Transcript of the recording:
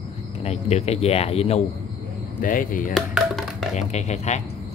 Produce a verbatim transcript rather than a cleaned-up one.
Cái này được cái già với nu. Đế thì dạng cây khai thác.